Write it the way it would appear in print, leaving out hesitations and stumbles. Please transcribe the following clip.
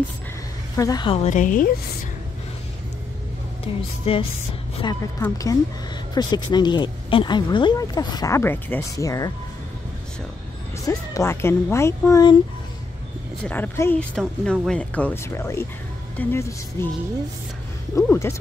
For the holidays. There's this fabric pumpkin for $6.98. And I really like the fabric this year. So is this black and white one? Is it out of place? Don't know where it goes really. Then there's these. Ooh, this